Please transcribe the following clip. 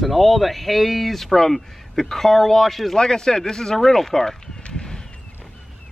And all the haze from the car washes. Like I said, this is a rental car.